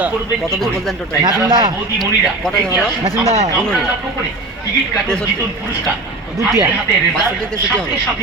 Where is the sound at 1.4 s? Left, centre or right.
Right.